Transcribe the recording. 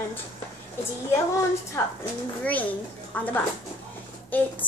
it's yellow on the top and green on the bottom. It's